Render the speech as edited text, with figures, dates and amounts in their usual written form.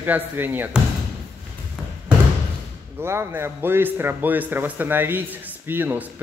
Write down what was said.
Препятствия нет. Главное быстро-быстро восстановить спину.